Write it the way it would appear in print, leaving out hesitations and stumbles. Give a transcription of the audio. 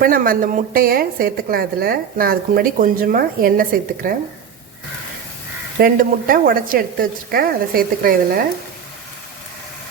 இப்போ நம்ம அந்த முட்டையை சேர்த்துக்கலாம். அதில் நான் அதுக்கு முன்னாடி கொஞ்சமாக எண்ணெய் சேர்த்துக்கிறேன். 2 முட்டை உடச்சி எடுத்து வச்சுருக்கேன், அதை சேர்த்துக்கிறேன் இதில்.